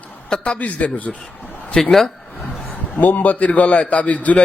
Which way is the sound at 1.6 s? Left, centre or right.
Left.